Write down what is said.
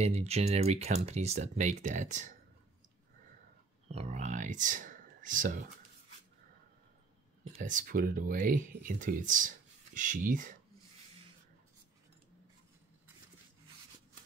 Many generic companies that make that. All right, so let's put it away into its sheath.